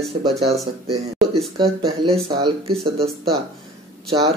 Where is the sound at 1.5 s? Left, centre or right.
Centre.